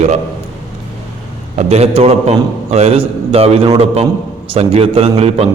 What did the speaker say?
അദ്ദേഹത്തോടൊപ്പം, അതായത് ദാവീദിനോടൊപ്പം സങ്കീർത്തനങ്ങളിൽ.